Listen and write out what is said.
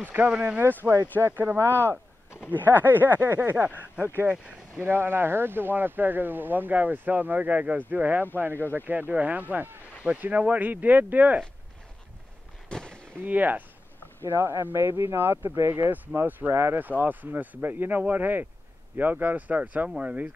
Coming in this way, checking them out. Yeah. Okay. You know, and I heard the one up there, one guy was telling another guy, goes, do a hand plant. He goes, I can't do a hand plant. But you know what? He did do it. Yes. You know, and maybe not the biggest, most raddest, awesomest, but you know what? Hey, y'all got to start somewhere. And these